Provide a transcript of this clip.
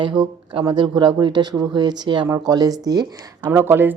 যাই হোক, আমাদের ঘোরাঘুরিটা শুরু হয়েছে আমার কলেজ দিয়ে। আমরা কলেজ।